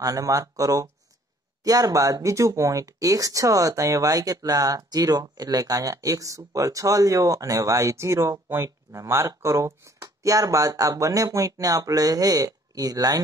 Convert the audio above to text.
આને માર્ક કરો. ત્યારબાદ બીજું પોઈન્ટ એક્સ 6 તો અહીંયા વાય કેટલા? 0, એટલે કે અહીંયા એક્સ ઉપર 6 લ્યો અને વાય 0, પોઈન્ટને માર્ક કરો. ત્યારબાદ આ બંને પોઈન્ટને આપણે હે એ લાઈન.